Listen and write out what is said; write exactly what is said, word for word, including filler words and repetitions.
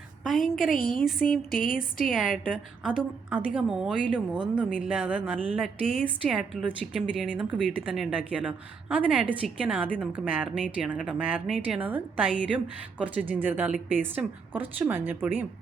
ഭയങ്കര ഈസിയും ടേസ്റ്റി ആയിട്ട്, അതും അധികം ഓയിലും ഒന്നുമില്ലാതെ നല്ല ടേസ്റ്റി ആയിട്ടുള്ള ചിക്കൻ ബിരിയാണി നമുക്ക് വീട്ടിൽ തന്നെ ഉണ്ടാക്കിയാലോ. അതിനായിട്ട് ചിക്കൻ ആദ്യം നമുക്ക് മാരിനേറ്റ് ചെയ്യണം കേട്ടോ. മാരിനേറ്റ് ചെയ്യണത് തൈരും കുറച്ച് ജിഞ്ചർ ഗാർലിക് പേസ്റ്റും കുറച്ച് മഞ്ഞൾപ്പൊടിയും.